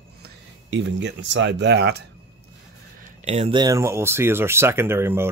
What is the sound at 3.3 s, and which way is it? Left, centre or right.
Speech, right.